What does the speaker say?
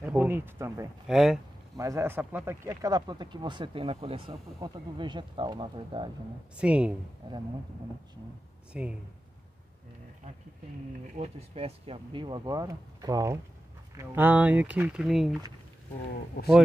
É bonito também. É? Mas essa planta aqui é aquela planta que você tem na coleção por conta do vegetal, na verdade, né? Sim. Ela é muito bonitinha. Sim. É, aqui tem outra espécie que abriu agora. Qual? Que é o, Ai, aqui, que lindo. O